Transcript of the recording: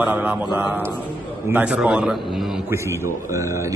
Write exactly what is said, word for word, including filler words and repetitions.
Avevamo da, Un da esporre. Un, un quesito. Eh,